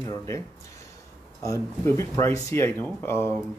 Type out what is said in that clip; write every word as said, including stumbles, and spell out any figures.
Around there. Uh, a bit pricey, I know. Um,